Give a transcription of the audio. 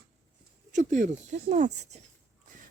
14. 15.